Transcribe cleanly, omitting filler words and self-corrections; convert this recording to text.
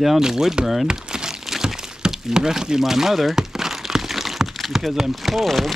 Down to Woodburn and rescue my mother because I'm told